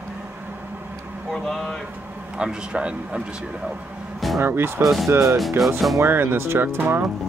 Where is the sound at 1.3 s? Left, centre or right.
Centre.